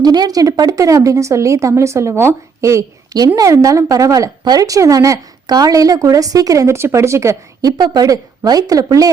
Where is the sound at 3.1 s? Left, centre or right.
Right.